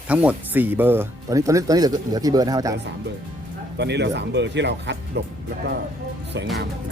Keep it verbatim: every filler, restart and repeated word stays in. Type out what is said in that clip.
ทั้งหมด สี่ เบอร์ ตอนนี้ตอนนี้ตอนนี้เหลือเหลือกี่เบอร์นะครับอาจารย์ เหลือสามเบอร์ ตอนนี้เหลือสามเบอร์ที่เราคัดดกแล้วก็สวยงาม